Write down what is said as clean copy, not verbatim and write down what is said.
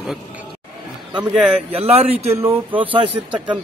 ನಮಗೆ ಎಲ್ಲಾ ರೀತಿಯಲ್ಲೂ ಪ್ರೋತ್ಸಾಹಿಸಿರ್ತಕ್ಕಂಥ.